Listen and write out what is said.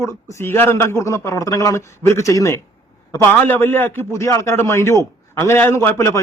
സ്വീകാര്യം ഉണ്ടാക്കി കൊടുക്കുന്ന പ്രവർത്തനങ്ങളാണ് ഇവർക്ക് ചെയ്യുന്നത്. അപ്പൊ ആ ലെവലിലേക്ക് പുതിയ ആൾക്കാരുടെ മൈൻഡ് പോകും. അങ്ങനെ ആയാലും കുഴപ്പമില്ല.